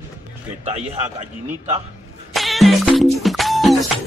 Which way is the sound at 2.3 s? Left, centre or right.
Centre.